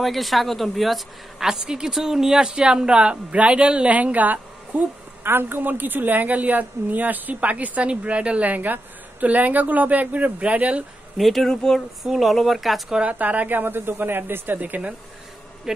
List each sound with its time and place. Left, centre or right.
0.0 s a woman's voice: centre; by 4.8 s right
5.2 s a woman's voice: right
8.5 s a woman's voice: right
11.1 s speech: centre
13.1 s a woman's voice: right